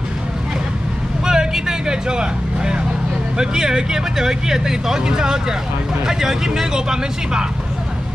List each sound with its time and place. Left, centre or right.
1.2 s vehicle: centre
3.3 s speech: centre